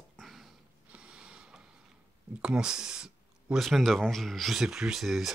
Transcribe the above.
Ou la semaine d'avant, je sais plus, ça